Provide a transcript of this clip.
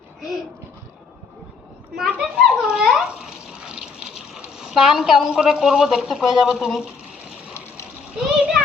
স্নান কেমন করে করব দেখতে পেয়ে যাবে তুমি।